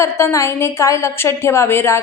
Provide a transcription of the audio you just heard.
करताना आईने काय लक्षात ठेवावे? राग.